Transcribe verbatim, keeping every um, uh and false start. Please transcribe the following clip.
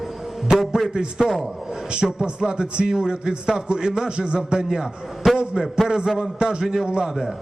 Добитись того, щоб послати цей уряд у відставку, і наше завдання – повне перезавантаження влади.